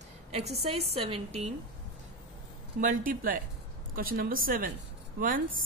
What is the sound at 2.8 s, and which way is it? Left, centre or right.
A woman's voice, right.